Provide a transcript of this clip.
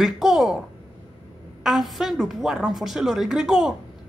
Égrégore afin de pouvoir renforcer leur égrégore.